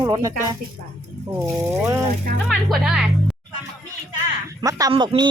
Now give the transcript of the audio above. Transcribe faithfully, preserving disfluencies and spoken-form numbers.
รถนะจ๊ะ โอ้ย น้ำมันขวดเท่าไหร่ มาตำบอกมี